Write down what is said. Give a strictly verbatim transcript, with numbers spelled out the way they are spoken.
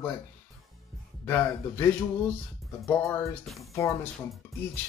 But the, the visuals, the bars, the performance from each.